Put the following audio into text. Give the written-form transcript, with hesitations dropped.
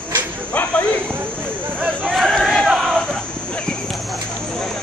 Vai aí!